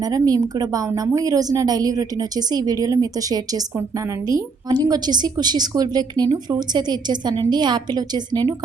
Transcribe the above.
మేము కూడా బాగున్నాము. ఈ రోజు నా డైలీ రొటీన్ వచ్చేసి ఈ వీడియోలో మీతో షేర్ చేసుకుంటున్నానండి. మార్నింగ్ వచ్చేసి ఖుషి స్కూల్ బ్రేక్ నేను ఫ్రూట్స్ అయితే ఇచ్చేస్తానండి. యాపిల్ వచ్చేసి నేను